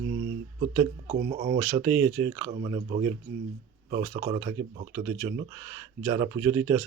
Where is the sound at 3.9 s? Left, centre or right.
Right.